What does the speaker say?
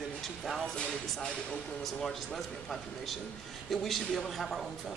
In 2000, when they decided Oakland was the largest lesbian population, that we should be able to have our own festival.